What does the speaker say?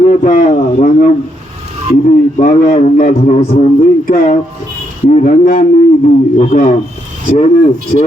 చేనేత రంగం ఇది బాగా ఉండాల్సిన అవసరం ఉంది. ఇంకా ఈ రంగాన్ని ఇది ఒక.